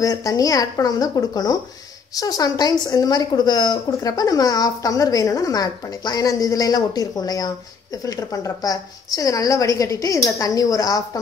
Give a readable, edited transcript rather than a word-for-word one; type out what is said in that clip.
தண்ணியே ஆட் பண்ணாமல் தான் கொடுக்கணும். ஸோ சம்டைம்ஸ் இந்த மாதிரி கொடுக்குறப்ப நம்ம ஆஃப் டம்ளர் வேணும்னா நம்ம ஆட் பண்ணிக்கலாம். ஏன்னா இந்த இதுல எல்லாம் ஒட்டியிருக்கும் இல்லையா, இது ஃபில்டர் பண்ணுறப்ப. ஸோ இதை நல்லா வடிகட்டிட்டு இதில் தண்ணி ஒரு ஆஃப்.